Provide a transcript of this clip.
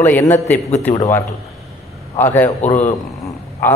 எண்ணத்தை புகுத்தி விடுவார்கள். ஆக ஒரு